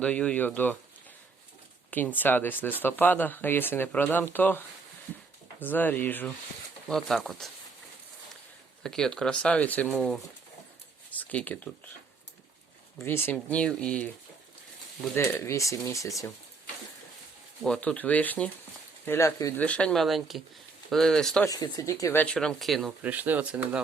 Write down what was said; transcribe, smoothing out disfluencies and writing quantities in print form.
Даю його до кінця десь листопада, а якщо не продам, то заріжу. Отак от. Такий от красавець, йому скільки тут? 8 днів і буде 8 місяців. О, тут вишні. Гіляки від вишень маленькі. Були листочки, це тільки вечором кинув. Прийшли оце недавно.